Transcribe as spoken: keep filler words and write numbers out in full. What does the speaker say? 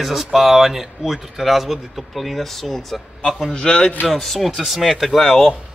Za spavanje, ujutro te razbudi toplina sunca. Ako ne želite da vam sunce smeta, gle ovo.